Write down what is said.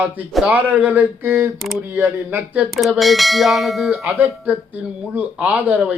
ராசிக்காரர்களுக்கு சூரியனின் நட்சத்திர பயிற்சியானது அதர்ஷ்டத்தின் முழு ஆதரவை